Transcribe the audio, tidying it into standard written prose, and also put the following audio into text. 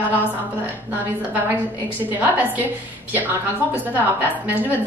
valeurs, ça rentre pas dans mes valeurs, etc. Parce que, puis encore une fois, on peut se mettre à leur place. Imaginez votre